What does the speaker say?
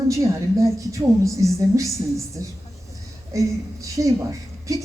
Yarim belki çoğunuz izlemişsinizdir. Şey var.